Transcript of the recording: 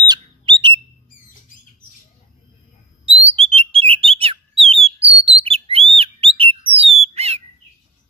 (no speech)